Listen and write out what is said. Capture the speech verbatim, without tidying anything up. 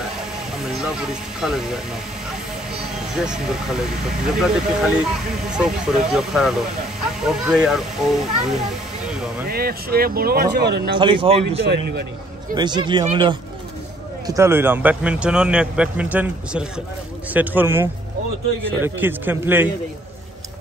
I'm in love with these colors right now. যে সুন্দর colour যেগুলা দেখি খালি চোখ করে দিও খারালো ও গ্রে আর ও গ্রিন। বড় মানুষ করেন না। খালি ফাউল দিছে। বেসিক্যালি আমরা কিতা লইলাম, ব্যাডমিন্টনের net, badminton set করমু so the kids can play.